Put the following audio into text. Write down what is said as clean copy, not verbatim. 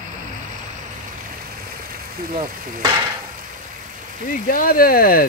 He loves to do. He got it!